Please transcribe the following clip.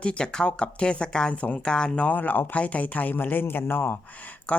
ที่จะเข้ากับเทศกาลสงกรานต์เนาะเราเอาไพ่ไทยๆมาเล่นกันเนาะก็